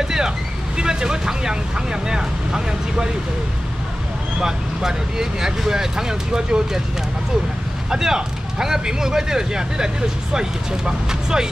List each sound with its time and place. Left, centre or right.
0.0 s vehicle: centre
0.7 s speech: centre
4.4 s speech: centre
7.9 s speech: centre
10.9 s speech: centre